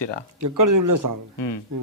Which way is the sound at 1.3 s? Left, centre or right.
Left.